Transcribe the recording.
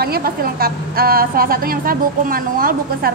Pasti lengkap. Salah satunya misalnya buku manual, buku.